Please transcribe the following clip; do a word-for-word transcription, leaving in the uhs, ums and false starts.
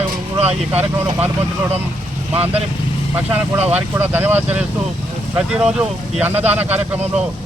కూడా ఈ కార్యక్రమంలో పాల్పంచుకోవడం మా అందరి పక్షాన కూడా వారికి కూడా ధన్యవాదాలు తెలియజేస్తూ, ప్రతిరోజు ఈ అన్నదాన కార్యక్రమంలో.